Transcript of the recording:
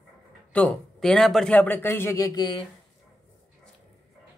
તો તેના પરથી આપણે કહી શકીએ કે